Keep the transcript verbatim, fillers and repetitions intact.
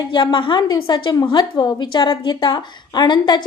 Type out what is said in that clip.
या महान दिवसाचे महत्त्व विचारात घेता आनंदाचे.